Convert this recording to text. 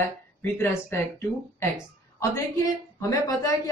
With respect to x। अब देखिए, हमें पता है कि।